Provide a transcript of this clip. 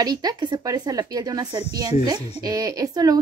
Varita que se parece a la piel de una serpiente. Sí. Esto lo